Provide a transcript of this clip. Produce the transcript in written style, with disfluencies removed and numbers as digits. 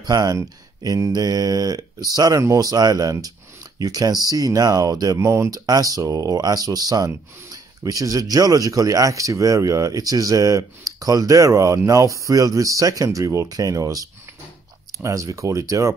Japan, in the southernmost island, you can see now the Mount Aso or Asosan, which is a geologically active area. It is a caldera now filled with secondary volcanoes, as we call it. There are